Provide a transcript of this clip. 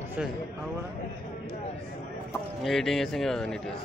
Editing చేసాం కదా నీట్గా.